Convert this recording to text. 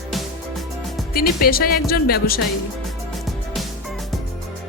তিনি পেশায় একজন ব্যবসায়ী।